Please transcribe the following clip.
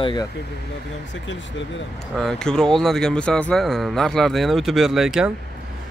Agar Ko'proq bo'ladigan bo'lsa, kelishtirib beramiz. Ko'proq olinadigan bo'lsa, azizlar, narxlardan yana o'tib berilar ekan.